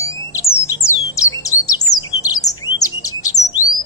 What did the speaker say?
(no speech)